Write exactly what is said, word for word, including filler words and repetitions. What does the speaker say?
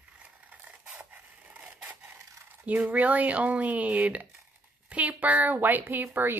You really only need paper, white paper. You